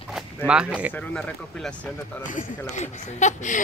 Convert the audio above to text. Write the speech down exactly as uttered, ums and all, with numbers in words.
Maje. Hacer una recopilación de todas las veces que la María José.